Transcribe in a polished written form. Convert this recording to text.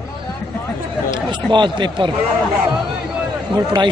اس بعد پیپر، مڑ پڑھائی۔